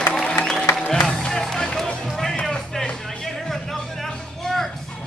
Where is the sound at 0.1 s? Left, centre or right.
Centre.